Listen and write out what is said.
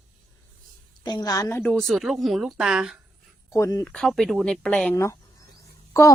แตงร้านนะดูสุดลูกหูลูกตา คนเข้าไปดูในแปลงเนาะ ก็